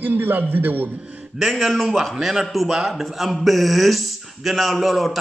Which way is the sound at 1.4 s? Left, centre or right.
Centre.